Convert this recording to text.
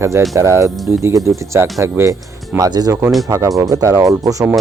যায় তারা দুই দিকে দুটি চাক থাকবে, মাঝে যখনই ফাঁকা পাবে তারা অল্প সময়ের।